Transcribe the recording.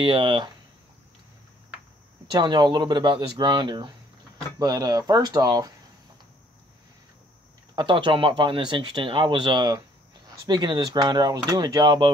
Telling y'all a little bit about this grinder. But first off, I thought y'all might find this interesting. I was speaking of this grinder, I was doing a job.